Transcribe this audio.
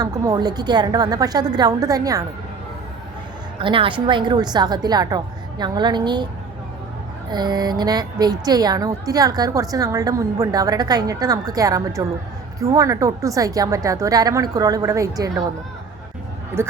നമുക്ക് മുകളിലേക്ക് കയറേണ്ടി വന്നത്. പക്ഷേ അത് ഗ്രൗണ്ട് തന്നെയാണ്. അങ്ങനെ ആഷിം ഭയങ്കര ഉത്സാഹത്തിലാട്ടോ. ഞങ്ങളാണെങ്കിൽ ഇങ്ങനെ വെയിറ്റ് ചെയ്യാണ്. ഒത്തിരി ആൾക്കാർ കുറച്ച് ഞങ്ങളുടെ മുൻപുണ്ട്. അവരുടെ കഴിഞ്ഞിട്ട് നമുക്ക് കയറാൻ പറ്റുള്ളൂ. ക്യൂ ആണ് കേട്ടോ, ഒട്ടും സഹിക്കാൻ പറ്റാത്ത. ഒരു അരമണിക്കൂറോളം ഇവിടെ വെയിറ്റ് ചെയ്യേണ്ടി വന്നു. ഇത്.